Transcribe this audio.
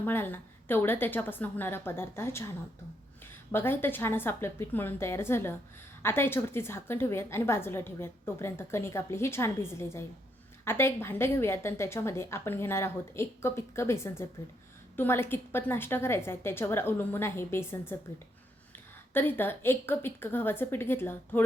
म्हणाल ना तेवढं त्याच्यापासून होणारा पदार्थ हा छान होतो. बघा, इथं छान असं आपलं पीठ मळून तयार झालं. आता याच्यावरती झाकण ठेवूयात आणि बाजूला ठेवूयात. तोपर्यंत कणिक आपली ही छान भिजली जाईल. आता एक भांडं घेऊयात आणि त्याच्यामध्ये आपण घेणार आहोत 1 कप इतकं बेसनचं पीठ. तुम्हाला कितपत नाश्ता करायचा आहे त्याच्यावर अवलंबून आहे बेसनचं पीठ. तर इथं 1 कप इतकं गव्हाचं पीठ घेतलं. थोडं.